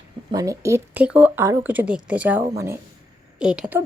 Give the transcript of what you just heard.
মানে এর থেকেও আরও কিছু দেখতে চাও, মানে এটা তো।